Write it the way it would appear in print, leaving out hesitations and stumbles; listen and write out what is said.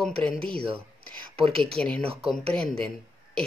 Comprendido, porque quienes nos comprenden.